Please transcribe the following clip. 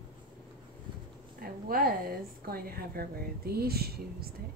I was going to have her wear these shoes that